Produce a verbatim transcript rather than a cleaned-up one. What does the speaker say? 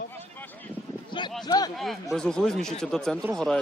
Безуглий зміщується до центру, грає.